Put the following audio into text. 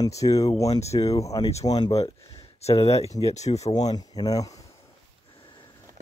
2, 1, 2 on each one, but instead of that, you can get 2 for 1, you know.